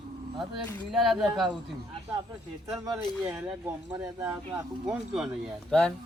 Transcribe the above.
આ તો એક બિલાડા દેખાવું થયું. આ તો આપણે ખેતરમાં રહીએ એટલે ગામમાં રહેતા, આ તો આખું ગોમ ચો ને યાર. તાન.